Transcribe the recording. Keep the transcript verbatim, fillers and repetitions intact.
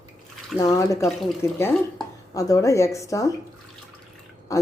நாலு கப்பு ஊற்றிருக்கேன். அதோட எக்ஸ்ட்ரா.